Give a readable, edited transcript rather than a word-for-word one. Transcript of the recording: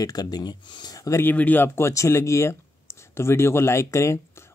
कर देंगे। अगर ये वीडियो आपको अच्छी लगी है तो वीडियो को लाइक करें।